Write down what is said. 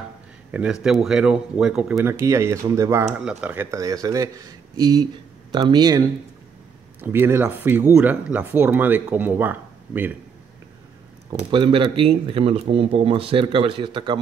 En este agujero hueco que ven aquí, ahí es donde va la tarjeta de SD. Y también viene la figura, la forma de cómo va. Miren, como pueden ver aquí, déjenme los pongo un poco más cerca a ver si esta cámara.